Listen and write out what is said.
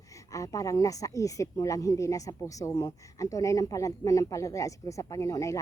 Parang nasa isip mo lang, hindi nasa puso mo. Ang tunay ng mananampalataya siguro sa Panginoon ay